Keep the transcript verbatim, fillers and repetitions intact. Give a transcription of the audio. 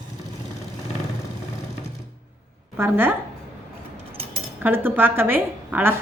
பாருங்கள், கழுத்து பார்க்கவே அழகாக.